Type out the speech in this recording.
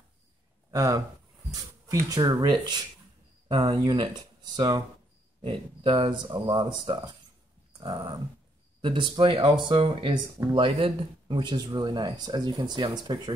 feature-rich unit, so it does a lot of stuff. The display also is lighted, which is really nice, as you can see on this picture.